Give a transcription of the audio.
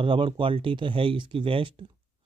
रबड़ क्वालिटी तो है ही इसकी बेस्ट।